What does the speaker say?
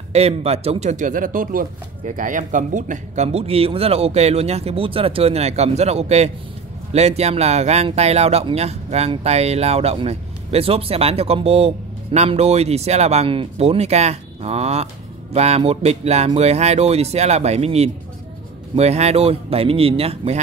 Êm và chống trơn trượt rất là tốt luôn. Kể cả em cầm bút này, cầm bút ghi cũng rất là ok luôn nhá. Cái bút rất là trơn như này, cầm rất là ok. Lên cho em là găng tay lao động nhá, găng tay lao động này. Bên shop sẽ bán theo combo 5 đôi thì sẽ là bằng 40k. Đó. Và một bịch là 12 đôi thì sẽ là 70.000. 12 đôi 70.000 nhá. 12.